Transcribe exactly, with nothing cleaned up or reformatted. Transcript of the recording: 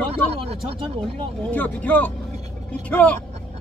천천히 올려, 천천히 올리라고. 비켜, 비켜, 비켜.